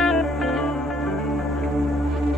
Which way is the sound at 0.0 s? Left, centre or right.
Centre.